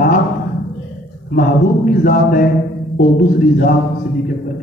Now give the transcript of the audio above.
ज़ात महबूब की ज़ात है और दूसरी ज़ात सिद्दीक अकबर।